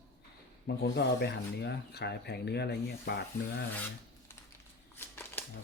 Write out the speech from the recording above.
บางคนก็เอาไปหั่นเนื้อขายแผงเนื้ออะไรเงี้ยปาดเนื้ออะไรเงี้ย